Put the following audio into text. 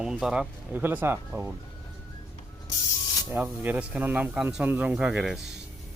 বামুনপাৰাত। এইফালে চা বাবুল, ইয়াৰ গেৰেজখনৰ নাম কাঞ্চনজংঘা গেৰেজ।